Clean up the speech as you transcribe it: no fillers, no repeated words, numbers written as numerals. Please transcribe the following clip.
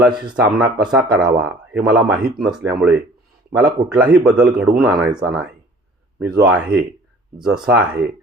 बदलाशी सामना कसा करावा हे मला माहीत नसल्यामुळे मला कुठलाही बदल घडवून आणायचा नाही. मी जो आहे, जसा आहे.